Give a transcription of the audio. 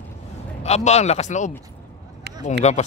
Aba, ang lakas loob. Bonggang.